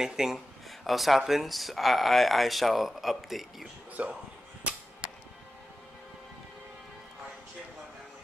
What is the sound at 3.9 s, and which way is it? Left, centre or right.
Speech, centre.